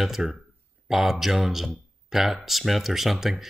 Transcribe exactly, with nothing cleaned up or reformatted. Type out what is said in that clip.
Or Bob Jones and Pat Smith or something.